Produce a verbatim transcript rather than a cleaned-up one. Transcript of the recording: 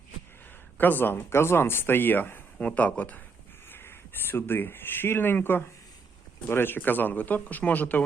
Казан. Казан стає отак от сюди щільненько. До речі, казан ви також можете.